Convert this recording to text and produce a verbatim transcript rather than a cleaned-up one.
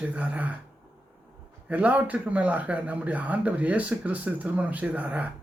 செய்தாரா? எல்லாவற்றுக்கும் மேலாக நம்முடைய ஆண்டவர் இயேசு கிறிஸ்து திருமணம் செய்தாரா?